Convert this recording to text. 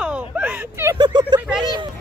Wait, ready?